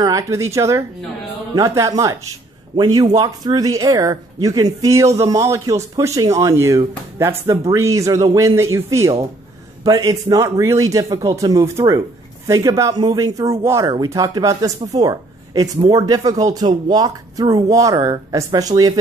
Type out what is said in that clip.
Interact with each other? No. Not that much. When you walk through the air, you can feel the molecules pushing on you. That's the breeze or the wind that you feel. But it's not really difficult to move through. Think about moving through water. We talked about this before. It's more difficult to walk through water, especially if